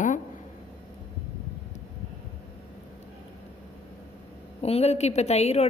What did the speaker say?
உங்களுக்கு இப்போ தயிரோட